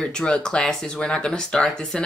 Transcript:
Drug classes. We're not going to start this in